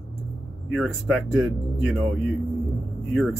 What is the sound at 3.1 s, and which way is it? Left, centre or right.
Speech, centre.